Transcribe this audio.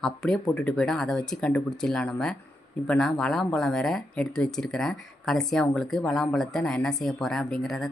அப்படியே போட்டுட்டு போயிடும். அதை வச்சு கண்டுபிடிச்சிடலாம் நம்ம. இப்போ நான் வளாம்பழம் வேறு எடுத்து வச்சுருக்கிறேன். கடைசியாக உங்களுக்கு வளாம்பழத்தை நான் என்ன செய்ய போகிறேன் அப்படிங்கிறத.